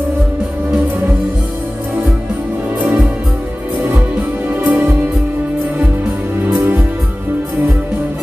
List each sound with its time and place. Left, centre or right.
2.8 s music: right
4.5 s music: right
6.4 s music: right